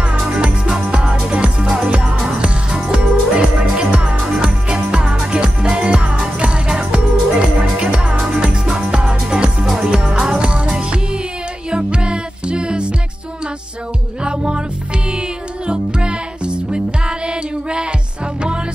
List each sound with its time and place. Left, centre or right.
0.8 s music: right
11.7 s music: right
14.2 s music: right